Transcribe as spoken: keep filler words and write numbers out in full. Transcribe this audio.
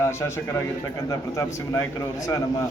ಶಾಸಕರಾಗಿರ್ತಕ್ಕಂಥ ಪ್ರತಾಪ್ ಸಿಂಹ ನಾಯಕರವರು ಸಹ ನಮ್ಮ.